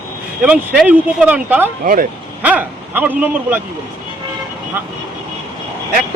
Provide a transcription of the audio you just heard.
এবং সেই উপপ্রধানটা ভাঙড়ে? হ্যাঁ, আমার 2 নম্বর বলা কি বলছি, হ্যাঁ, একটা।